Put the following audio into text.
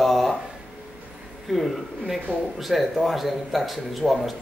Kyllä niin kuin se, että onhan siellä nyt Axelin suomalaiset.